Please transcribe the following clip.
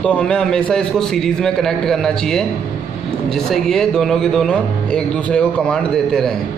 तो हमें हमेशा इसको सीरीज़ में कनेक्ट करना चाहिए, जिससे कि ये दोनों के दोनों एक दूसरे को कमांड देते रहें।